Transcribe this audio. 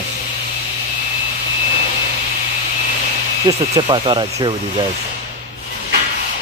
Just a tip I thought I'd share with you guys.